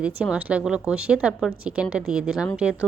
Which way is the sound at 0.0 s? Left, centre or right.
Right.